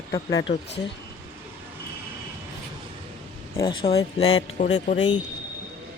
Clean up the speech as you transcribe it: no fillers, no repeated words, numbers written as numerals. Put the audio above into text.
একটা ফ্ল্যাট হচ্ছে। এবার সবাই ফ্ল্যাট করে করেই।